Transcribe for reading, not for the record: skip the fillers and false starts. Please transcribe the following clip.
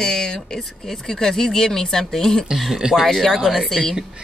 It's cool because he's giving me something. Watch, y'all gonna see.